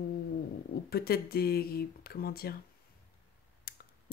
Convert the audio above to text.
Ou peut-être des, comment dire,